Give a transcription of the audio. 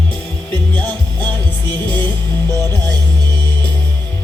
เป็นหยังอ้ายสิเฮ็ดบ่ได้